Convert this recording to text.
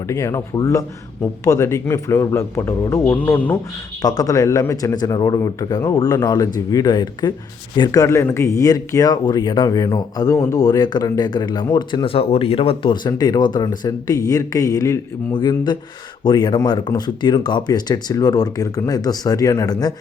மாட்டீங்க. ஏன்னா ஃபுல்லாக 30 அடிக்குமே ஃப்ளவர் பிளாக் போட்ட ரோடு. ஒன்று ஒன்றும் பக்கத்தில் எல்லாமே சின்ன சின்ன ரோடுங்க விட்டுருக்காங்க. உள்ள 4-5 வீடு ஆயிருக்கு. ஏற்காடில் எனக்கு இயற்கையாக ஒரு இடம் வேணும். அதுவும் வந்து 1 ஏக்கர் 2 ஏக்கர் இல்லாமல் ஒரு சின்ன ஒரு 21 சென்ட்டு 22 சென்ட்டு இயற்கை எழில் மிகுந்த ஒரு இடமா இருக்கணும். சுற்றிலும் copy estate silver work இருக்குன்னா இதுதான் சரியான இடங்க.